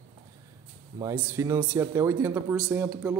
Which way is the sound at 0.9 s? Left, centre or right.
Centre.